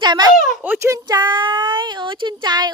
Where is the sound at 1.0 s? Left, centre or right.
Right.